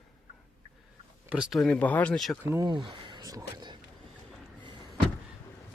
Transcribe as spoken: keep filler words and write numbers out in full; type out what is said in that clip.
Пристойний багажничок, ну, слухайте.